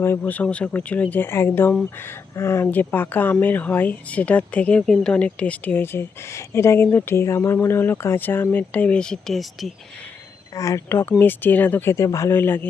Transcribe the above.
সবাই প্রশংসা করছিল যে একদম যে পাকা আমের হয় সেটার থেকেও কিন্তু অনেক টেস্টি হয়েছে। এটা কিন্তু ঠিক, আমার মনে হলো কাঁচা আমেরটাই বেশি টেস্টি। আর টক মিষ্টি এরা তো খেতে ভালোই লাগে।